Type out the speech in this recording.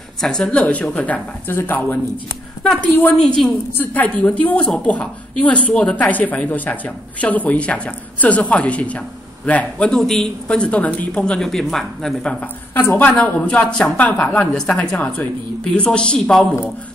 产生热休克蛋白，这是高温逆境。那低温逆境是太低温，低温为什么不好？因为所有的代谢反应都下降，酵素活性下降，这是化学现象，对不对？温度低，分子动能低，碰撞就变慢，那没办法。那怎么办呢？我们就要想办法让你的伤害降到最低，比如说细胞膜。